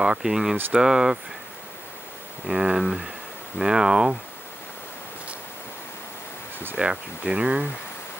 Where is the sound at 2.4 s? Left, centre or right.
Centre.